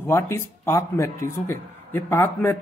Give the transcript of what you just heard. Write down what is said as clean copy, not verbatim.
What is path matrix? Okay, a path